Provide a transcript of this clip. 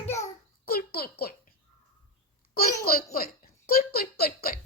꿀꿀꿀. 꿀꿀꿀. 꿀꿀꿀꿀.